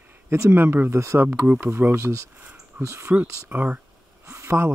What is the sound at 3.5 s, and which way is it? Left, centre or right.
Speech, right.